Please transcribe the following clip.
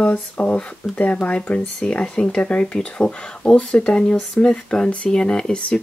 Because of their vibrancy. I think they're very beautiful. Also, Daniel Smith Burnt Sienna is super.